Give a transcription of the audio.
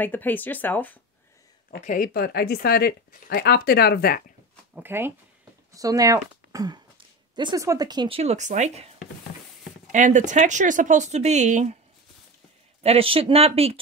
Make the paste yourself. Okay, but I decided, I opted out of that. Okay, so now this is what the kimchi looks like. And the texture is supposed to be that it should not be